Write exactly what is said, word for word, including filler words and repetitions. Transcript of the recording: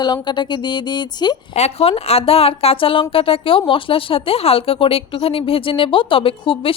লঙ্কাটাকে দিয়ে দিয়েছি। এখন আদা আর কাঁচা লঙ্কাটাকেও মশলার সাথে হালকা করে একটুখানি ভেজে নেব, তবে খুব বেশি।